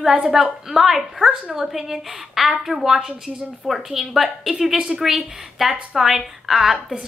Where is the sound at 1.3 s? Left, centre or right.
Centre.